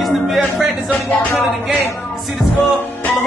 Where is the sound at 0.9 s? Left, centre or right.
Centre.